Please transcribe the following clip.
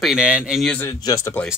In and use it just to play.